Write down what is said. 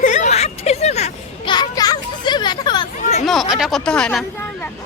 মারতেছে না, গাছটা আসতেছে, ব্যথা পাচ্ছে। নো, এটা করতে হয় না।